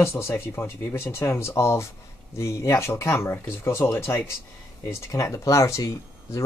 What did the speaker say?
Personal safety point of view, but in terms of the actual camera, because of course all it takes is to connect the polarity the